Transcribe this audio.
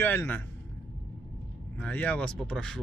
Печально. А я вас попрошу.